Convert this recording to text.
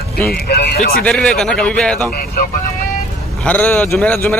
Fix इधर ही रहता ना, कभी भी आया तो हर जुमेरात जुमेरात।